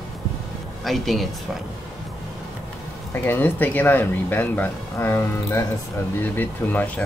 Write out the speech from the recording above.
I think it's fine. I can just take it out and reband, but that is a little bit too much